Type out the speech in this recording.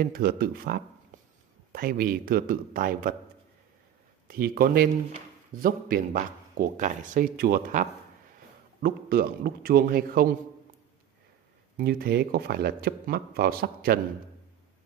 Thừa tự pháp thay vì thừa tự tài vật, thì có nên dốc tiền bạc của cải xây chùa tháp, đúc tượng đúc chuông hay không? Như thế có phải là chấp mắc vào sắc trần?